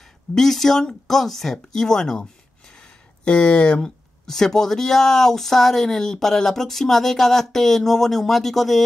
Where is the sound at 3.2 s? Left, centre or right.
Left.